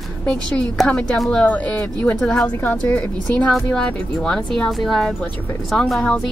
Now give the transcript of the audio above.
Make sure you comment down below if you went to the Halsey concert, if you've seen Halsey live, if you want to see Halsey live, what's your favorite song by Halsey.